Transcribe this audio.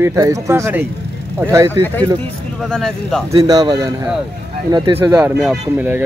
28-30 kilo. 30 kilo वजन है जिंदा। जिंदा वजन है। 29,000 में आपको मिलेगा।